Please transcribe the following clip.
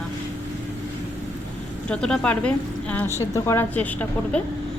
যতটা পারবে সেদ্ধ করার চেষ্টা করবে।